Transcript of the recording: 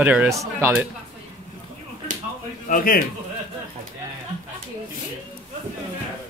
Oh, there it is. Found it. Okay.